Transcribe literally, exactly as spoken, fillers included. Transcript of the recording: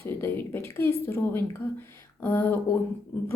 Дають батьки здоровенька. Е, о,